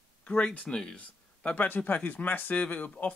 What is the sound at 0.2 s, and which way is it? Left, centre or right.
Speech, left.